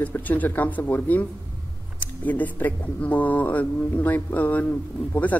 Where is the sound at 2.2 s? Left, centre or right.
Left.